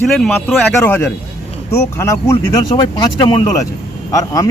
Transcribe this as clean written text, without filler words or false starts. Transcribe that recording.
ছিলেন মাত্র 11,000-এ। তো খানাকুল বিধানসভায় 5টা মণ্ডল আছে, আর আমি।